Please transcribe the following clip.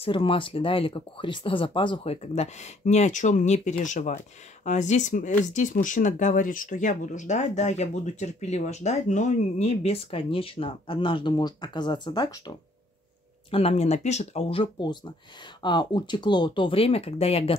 Сыр в масле, да, или как у Христа за пазухой, когда ни о чем не переживать. Здесь мужчина говорит, что я буду ждать, да, я буду терпеливо ждать, но не бесконечно. Однажды может оказаться так, что она мне напишет, а уже поздно. Утекло то время, когда я